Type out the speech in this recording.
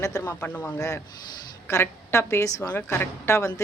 என்ன தெரியுமா பண்ணுவாங்க, கரெக்டாக பேசுவாங்க, கரெக்டாக வந்து.